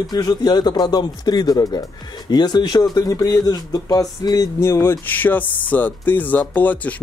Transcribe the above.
Пишет, я это продам втридорога. Если еще ты не приедешь до последнего часа, ты заплатишь.